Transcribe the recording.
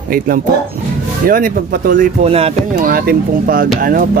Wait lang po. Yun, ipagpatuloy po natin yung ating pong.